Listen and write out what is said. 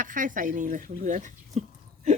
ไข่ใส่นี่เลยเพื่อนๆ